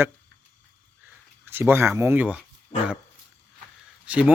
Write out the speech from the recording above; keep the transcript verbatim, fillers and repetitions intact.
สิบ่ห้าโมงอยู่บ่นะครับ สี่โมง